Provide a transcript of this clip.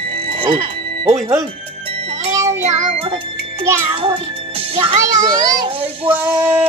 Ui, ui hư. Về quê.